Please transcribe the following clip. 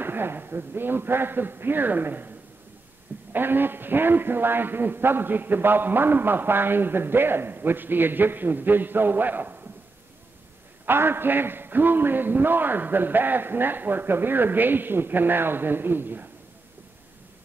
Bypasses the impressive pyramids and that tantalizing subject about mummifying the dead, which the Egyptians did so well. Our text coolly ignores the vast network of irrigation canals in Egypt.